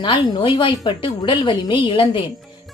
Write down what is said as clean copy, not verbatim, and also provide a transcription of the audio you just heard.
நோய்வாய்ப்பட்டு உடல் வலிமை இழந்தேன்.